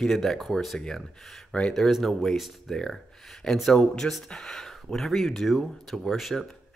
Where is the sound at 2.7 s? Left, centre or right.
Centre.